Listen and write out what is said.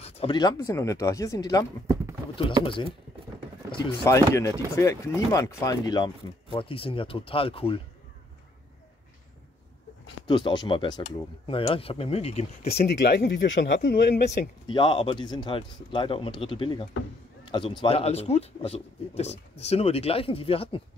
Aber die Lampen sind noch nicht da. Hier sind die Lampen. Aber du, lass mal sehen. Die gefallen dir nicht. Niemand gefallen die Lampen. Boah, die sind ja total cool. Du hast auch schon mal besser gelogen. Naja, ich habe mir Mühe gegeben. Das sind die gleichen, wie wir schon hatten, nur in Messing. Ja, aber die sind halt leider um ein Drittel billiger. Also um zwei Drittel. Ja, alles gut. Also, Das sind aber die gleichen, die wir hatten.